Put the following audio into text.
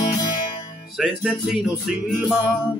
Sest et sinu silmad.